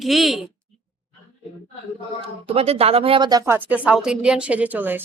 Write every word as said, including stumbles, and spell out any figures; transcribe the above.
ঘি। তোমাদের দাদা ভাই আবার দেখো আজকে সাউথ ইন্ডিয়ান সেজে চলে এসেছে।